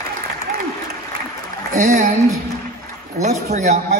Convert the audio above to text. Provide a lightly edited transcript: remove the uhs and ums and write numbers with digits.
And let's bring out my